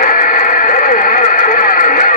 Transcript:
Hello, Squad.